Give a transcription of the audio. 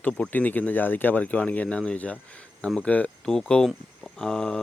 പൊട്ടി നിൽക്കുന്ന ജാതിക്ക പറിക്കുവാണെങ്കിൽ എന്നാന്ന് ചോദിച്ചാൽ നമുക്ക് തൂക്കവും.